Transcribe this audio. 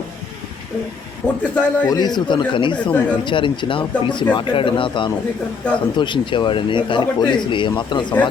పూర్తి స్థాయిలో పోలీసులు తను కనీసం విచారించినా, పిలిచి మాట్లాడినా తాను సంతోషించేవాడని, కానీ పోలీసులు ఏమాత్రం.